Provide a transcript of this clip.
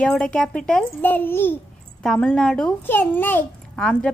இந்தியாவோட capital Delhi. Tamil Nadu Chennai. Andhra.